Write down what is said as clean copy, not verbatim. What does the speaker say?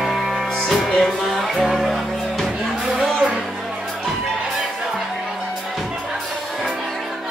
Sitting in my cabin alone.